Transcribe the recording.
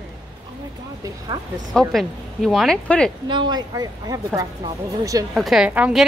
Oh my god, they have this here. Open. You want it? Put it. No, I have the graphic novel version. Okay, I'm getting.